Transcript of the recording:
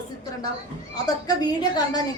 ഇത്ര ഉണ്ടാവും. അതൊക്കെ വീഡിയോ കണ്ടാൽ.